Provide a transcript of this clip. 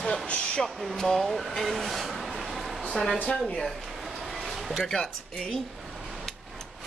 Shopping mall in San Antonio. We got E.